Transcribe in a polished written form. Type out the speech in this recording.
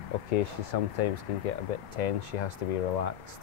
Okay, she sometimes can get a bit tense, she has to be relaxed.